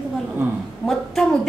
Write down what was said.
వాళ్ళు మొత్తం.